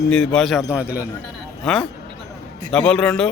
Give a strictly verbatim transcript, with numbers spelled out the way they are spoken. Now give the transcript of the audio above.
నీ భాష అర్థం అవుతలేదు. ఆ? డబల్ రెండు.